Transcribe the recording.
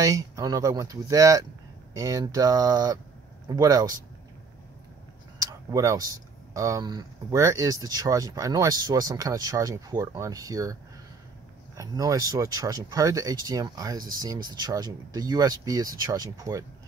I don't know if I went through that. And what else? What else? Where is the charging port? I know I saw some kind of charging port on here. I know I saw a charging. Probably the HDMI is the same as the charging. The USB is the charging port.